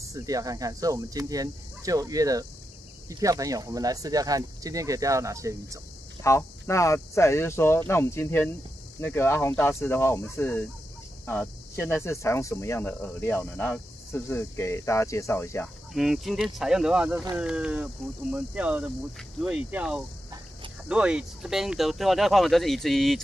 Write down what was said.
试钓看看。所以我们今天就约了一票朋友，我们来试钓看，今天可以钓到哪些鱼种。好，那再来就是说，那我们今天那个阿红大师的话，我们是现在是采用什么样的饵料呢？然后是不是给大家介绍一下？今天采用的话，就是我们钓的如果以这边的话，范围就是以。